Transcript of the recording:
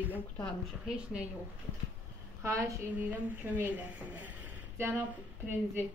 Qurtarmışıq, heç nə yoxdur. Xahiş eləyirəm, kömək eləsinlər. Cənab prezident.